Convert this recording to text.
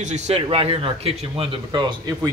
Usually set it right here in our kitchen window because if we